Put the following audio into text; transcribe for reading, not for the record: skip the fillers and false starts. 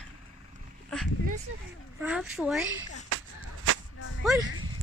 รู้สึก มาครับสวย เฮ้ย